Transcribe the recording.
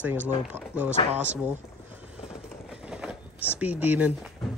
Thing as low as possible. Speed demon.